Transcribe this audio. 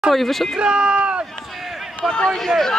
I wyszedł. Graj! Spokojnie!